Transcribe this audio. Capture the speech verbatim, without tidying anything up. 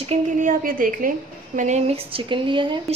Chicken के लिए आप ये देख लें, मैंने मिक्स चिकन लिया है।